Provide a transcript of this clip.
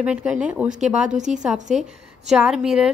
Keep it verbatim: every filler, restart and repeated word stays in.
कर लें और उसके बाद उसी हिसाब से चार मिरर।